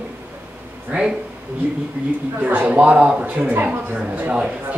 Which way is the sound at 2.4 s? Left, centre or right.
Right.